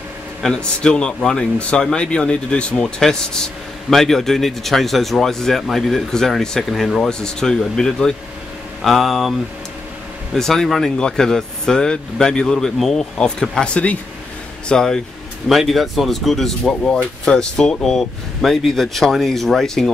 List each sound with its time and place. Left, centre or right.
0.5 s speech: centre
3.0 s speech: centre
7.0 s speech: centre
14.7 s speech: centre
15.4 s speech: centre